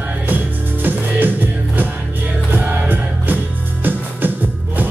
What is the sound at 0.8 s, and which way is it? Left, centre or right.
Music, right.